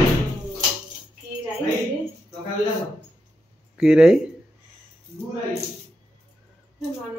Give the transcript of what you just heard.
କି ରାଇ? କି ରାଇ? ମନେ।